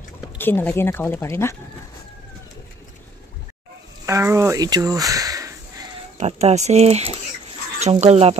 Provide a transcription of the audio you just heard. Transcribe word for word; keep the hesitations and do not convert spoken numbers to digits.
Khin nalage na khawole pare na. Aro etu pata ase, jungle la.